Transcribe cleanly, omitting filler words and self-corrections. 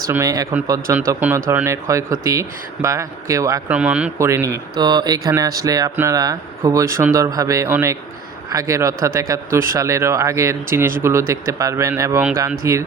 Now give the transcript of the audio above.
আশ্রমে এখন পর্যন্ত কোনো ধরনের ক্ষয়ক্ষতি বা কেউ আক্রমণ করেনি। তো এখানে আসলে আপনারা খুবই সুন্দরভাবে অনেক আগের, অর্থাৎ ৭১ সালেরও আগের জিনিসগুলো দেখতে পারবেন এবং গান্ধীর।